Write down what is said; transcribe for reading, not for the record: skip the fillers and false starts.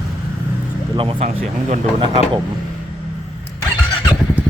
เดี๋ยวเรามาฟังเสียงเครื่องยนต์ดูนะครับผม